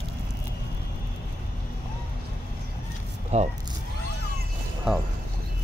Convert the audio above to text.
খাও খাও।